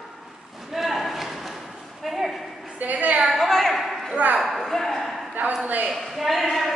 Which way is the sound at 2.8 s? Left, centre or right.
Right.